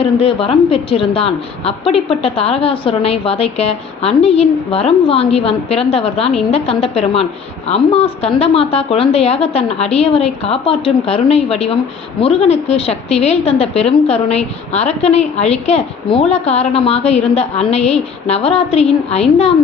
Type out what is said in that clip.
இருந்து வரம் பெற்றிருந்தான். அப்படிப்பட்ட தாரகாசுரனை வதைக்க அன்னையின் வரம் வாங்கி பிறந்தவர்தான் இந்த கந்தப்பெருமான். அம்மா ஸ்கந்தமாதா குழந்தையாக தன் அடியவரை காப்பாற்றும் கருணை வடிவம். முருகனுக்கு சக்திவேல் தந்த பெரும் கருணை. அரக்கனை அழிக்க மூல காரணமாக இருந்த அன்னையை நவராத்திரியின் 5ஆம்